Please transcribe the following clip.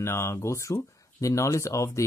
go through. The knowledge of the